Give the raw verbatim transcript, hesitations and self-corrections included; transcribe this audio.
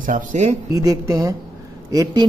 हिसाब से। बी देखते हैं, एटीन।